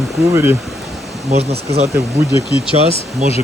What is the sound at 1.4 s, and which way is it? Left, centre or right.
Speech, right.